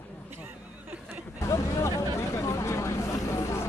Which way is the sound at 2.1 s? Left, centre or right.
Left.